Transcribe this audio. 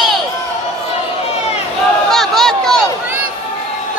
Come on, bud, go!